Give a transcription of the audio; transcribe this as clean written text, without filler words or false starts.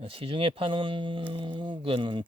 시중에 파는 거는